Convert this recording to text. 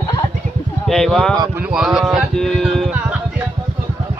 Okay, one, two.